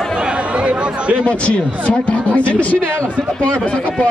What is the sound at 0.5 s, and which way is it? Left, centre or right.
Chatter, right.